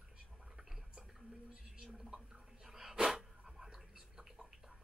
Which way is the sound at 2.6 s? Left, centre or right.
Centre.